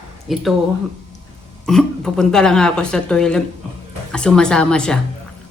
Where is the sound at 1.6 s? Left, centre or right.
Centre.